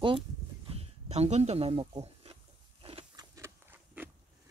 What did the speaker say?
당근도 많이 먹고.